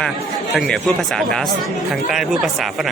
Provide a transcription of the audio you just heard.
ทางเหนือพูดภาษาดัตช์ทางใต้พูดภาษาฝรั่ง